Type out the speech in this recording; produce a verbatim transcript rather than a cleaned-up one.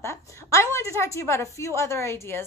That. I wanted to talk to you about a few other ideas.